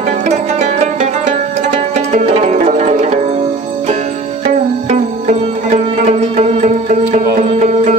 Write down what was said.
(no speech)